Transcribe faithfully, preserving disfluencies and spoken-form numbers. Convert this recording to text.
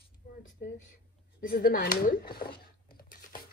What's this? This is the manual.